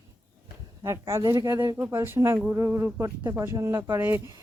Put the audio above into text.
আর কাদের কাদের গোপাল সোনা ঘুরু ঘুরু করতে পছন্দ করে।